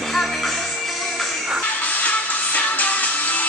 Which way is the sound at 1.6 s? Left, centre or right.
Left.